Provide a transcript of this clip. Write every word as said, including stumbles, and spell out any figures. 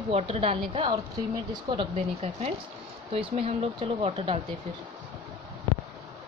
Water डालने का और थ्री मिनट इसको रख देने का है फ्रेंड्स। तो इसमें हम लोग चलो वाटर डालते हैं फिर।